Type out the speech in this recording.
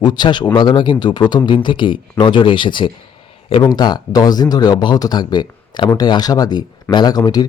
উচ্ছ্বাস উন্মাদনা কিন্তু প্রথম দিন থেকেই নজরে এসেছে এবং তা 10 দিন ধরে অব্যাহত থাকবে, এমনটাই আশাবাদী মেলা কমিটির।